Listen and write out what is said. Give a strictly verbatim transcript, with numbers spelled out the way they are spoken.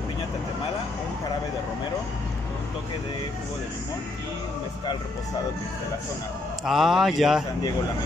Piña tatemada, un jarabe de romero, un toque de jugo de limón y un mezcal reposado que es de la zona. Ah, ya. San Diego La.